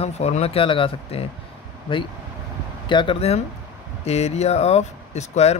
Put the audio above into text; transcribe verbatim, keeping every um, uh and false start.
हम फॉर्मूला क्या लगा सकते हैं भाई, क्या कर दें हम, area of square.